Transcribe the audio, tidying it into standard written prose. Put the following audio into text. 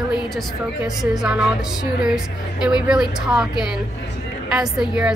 Really just focuses on all the shooters, and we really talk, and as the year